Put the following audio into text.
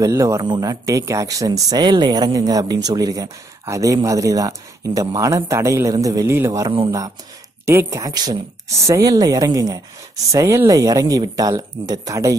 வெளில வரணும்னா take action, செயலில் இறங்குங்க அப்படின்னு சொல்லியிருக்கேன். அதே மாதிரி தான் இந்த மன தடையிலிருந்து வெளியில் வரணும்னா டேக் ஆக்ஷன், செயலில் இறங்குங்க. செயலில் இறங்கி விட்டால் இந்த தடை.